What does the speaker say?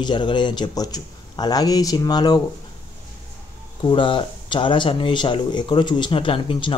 జరగలేదని చెప్పొచ్చు. అలాగే ఈ సినిమాలో కూడా చాలా సన్నివేశాలు ఎక్కడో చూసినట్లు అనిపించిన.